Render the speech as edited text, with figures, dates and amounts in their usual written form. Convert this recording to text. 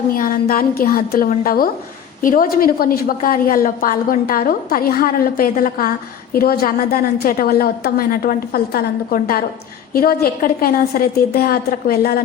మీ ఆనందానికి హద్దులు ఉండవు. ఈరోజు మీరు కొన్ని శుభకార్యాల్లో పాల్గొంటారు. పరిహారంలో పేదలకు ఈరోజు అన్నదానం చేయటం వల్ల ఉత్తమమైనటువంటి ఫలితాలు అందుకుంటారు. ఈరోజు ఎక్కడికైనా సరే తీర్థయాత్రకు వెళ్ళాలని.